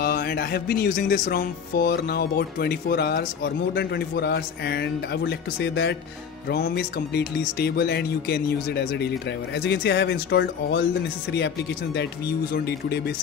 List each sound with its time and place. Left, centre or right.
0.0 s music: left
6.5 s speech: left